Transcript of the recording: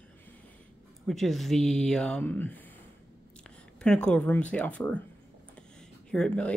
Which is the pinnacle of rooms they offer here at Meliá.